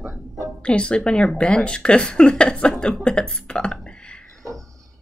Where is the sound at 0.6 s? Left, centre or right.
Centre.